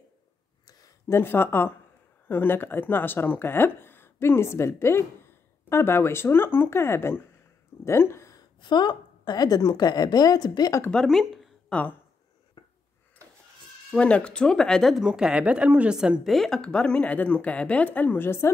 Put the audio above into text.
إذن ف A هناك 12 مكعب، بالنسبة ل B 24 مكعبا. إذن فعدد مكعبات B أكبر من A. ونكتب عدد مكعبات المجسم B أكبر من عدد مكعبات المجسم.